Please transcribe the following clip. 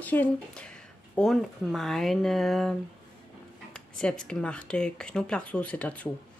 Und meine selbstgemachte Knoblauchsoße dazu.